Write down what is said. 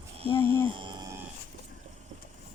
Here, here.